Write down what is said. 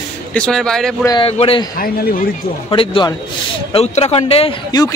স্টেশনের বাইরে পুরো একবারে ফাইনালি হরিদ্বার। হরিদ্বার। আর উত্তরাখণ্ডে।